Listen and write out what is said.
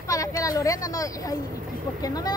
Para que la Lorena no... Ay, ¿por qué no me